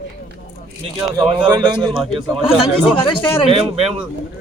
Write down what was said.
మీకేమైనా సమాచారం ఉందా సార్? మాకేం సమాచారం లేదు. సంజయ్ సింగ్ అరెస్ట్ అయ్యారండి. మేము.